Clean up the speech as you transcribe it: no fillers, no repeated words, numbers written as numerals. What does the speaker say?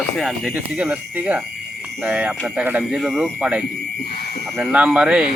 আছে, আমি যেতেছি গা মেস থেকে, তাই আপনার টাকাটা আমি যেভাবে হোক পাঠাই দিই আপনার নাম্বারে।